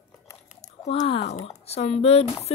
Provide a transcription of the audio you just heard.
Wow, some bird.